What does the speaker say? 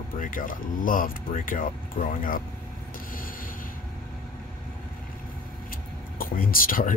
Breakout. I loved Breakout growing up. Queenstar.